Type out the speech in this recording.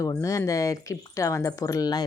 ஒன்று அந்த கிஃப்டாக வந்த பொருள்லாம்.